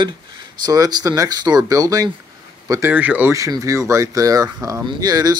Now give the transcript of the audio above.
So that's the next door building, but there's your ocean view right there. Yeah, it is.